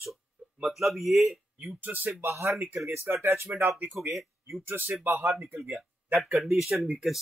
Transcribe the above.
मतलब ये यूट्रस से बाहर निकल गया, इसका अटैचमेंट आप देखोगे यूट्रस से बाहर निकल गया। That condition we can